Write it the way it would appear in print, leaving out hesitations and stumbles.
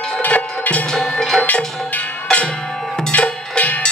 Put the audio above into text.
(no speech)